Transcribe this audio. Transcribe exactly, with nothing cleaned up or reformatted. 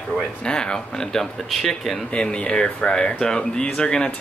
Microwave. Now, I'm gonna dump the chicken in the air fryer. So these are gonna